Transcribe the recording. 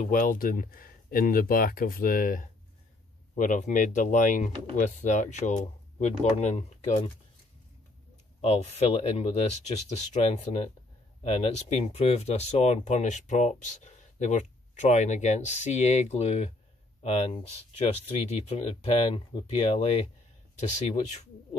Welding in the back of the, where I've made the line with the actual wood burning gun, I'll fill it in with this just to strengthen it. And it's been proved. I saw on Punished Props they were trying against CA glue and just 3D printed pen with PLA to see which